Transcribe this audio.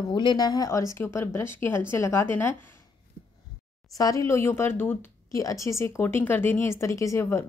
वो लेना है और इसके ऊपर ब्रश की हेल्प से लगा देना है। सारी लोइयों पर दूध की अच्छे से कोटिंग कर देनी है इस तरीके से।